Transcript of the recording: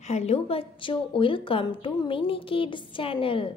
Hello बच्चों, welcome to mini kids channel.